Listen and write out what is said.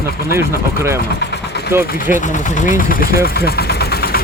Понижена окремо. І то в бюджетному сегменті дешевше.